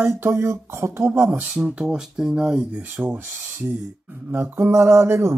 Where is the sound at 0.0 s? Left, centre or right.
Right.